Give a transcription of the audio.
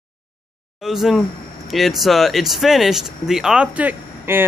It's finished. The optic and